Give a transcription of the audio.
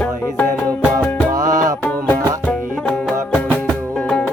হয় যেন পাপ মাপ মা, এই দোয়া কইরো।